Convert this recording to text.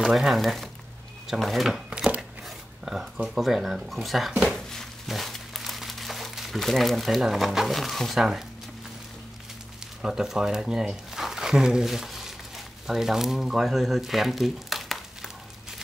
Gói hàng đây, trong này hết rồi. Có vẻ là cũng không sao. Đây. Thì cái này em thấy là nó vẫn không sao này. Lọt tập phòi ra như này. Bác ấy đóng gói hơi hơi kém tí.